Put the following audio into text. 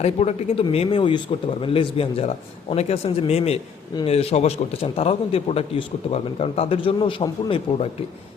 আর এই প্রোডাক্টটি কিন্তু মেয়ে মেয়েও ইউজ করতে পারবেন। লেসবিয়ান যারা অনেকে আছেন যে মেয়ে মেয়ে সহবাস করতে চান, তারাও কিন্তু এই প্রোডাক্ট ইউজ করতে পারবেন, কারণ তাদের জন্য সম্পূর্ণ এই প্রোডাক্টটি।